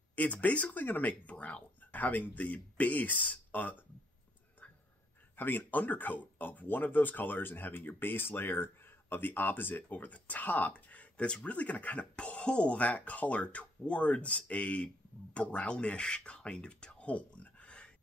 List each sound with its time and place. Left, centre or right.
0.1 s speech: left
5.3 s speech: left; by 17.9 s centre